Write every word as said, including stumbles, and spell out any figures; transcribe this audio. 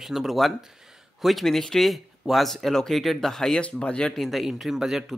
Number one, which ministry was allocated the highest budget in the interim budget?